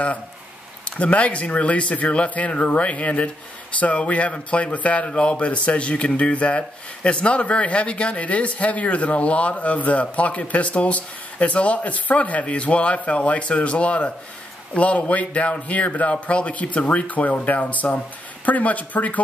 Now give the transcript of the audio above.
The magazine release if you're left-handed or right-handed. So we haven't played with that at all, but it says you can do that. It's not a very heavy gun. It is heavier than a lot of the pocket pistols. It's front heavy is what I felt like. So there's a lot of weight down here, but I'll probably keep the recoil down some. Pretty much a pretty cool